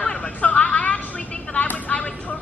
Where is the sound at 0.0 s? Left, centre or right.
Left.